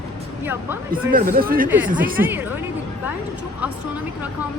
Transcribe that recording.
Ya bana göre İsim vermeden söyleyebilirsiniz. Hayır, öyle değil. Bence çok astronomik rakamlar.